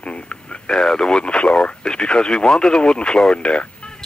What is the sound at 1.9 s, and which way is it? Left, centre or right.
Speech, left.